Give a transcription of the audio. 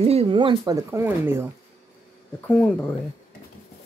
Need one for the cornmeal, the cornbread.